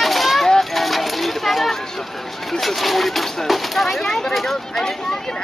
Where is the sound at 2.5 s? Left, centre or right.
Centre.